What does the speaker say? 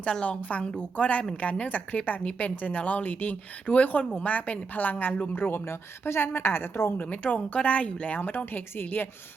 จะลองฟังดูก็ได้เหมือนกัน เนื่องจากคลิปแบบนี้เป็น general reading ดูให้คนหมู่มากเป็นพลังงานรวมๆเนอะเพราะฉะนั้นมันอาจจะตรงหรือไม่ตรงก็ได้อยู่แล้ว ไม่ต้อง take serious.